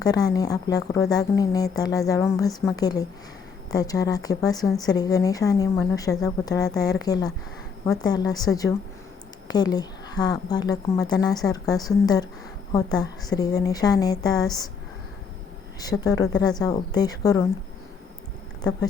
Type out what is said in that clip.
शंकराने आपल्या क्रोधाग्नीने त्याला जाळून भस्म केले. त्याच्या राखेपासून श्रीगणेशाने मनुष्याचा पुतळा तयार केला व त्याला सजीव केले. हा बालक मदनासारखा सुंदर होता. श्रीगणेशाने त्यास शतरुद्राचा उपदेश करून.